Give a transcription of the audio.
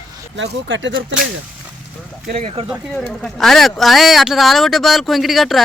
నాకు కట్టె దొరుకుతలేదు. ఇలా ఎక్కడ దొరికినాయి రెండు కట్టెలు? అరే అయ్యే అట్లా రాలగొట్టే బదులు కొంకిడి కట్టరా.